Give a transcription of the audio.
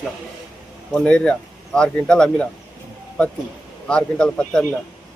మొన్న area 6 quintal అమ్మిన పత్తి, 6 క్వింటాల పత్తి అమ్మిన.